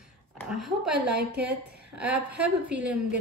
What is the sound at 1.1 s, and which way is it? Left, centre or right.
Speech, right.